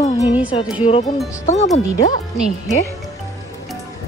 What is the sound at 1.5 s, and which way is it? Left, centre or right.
Speech, left.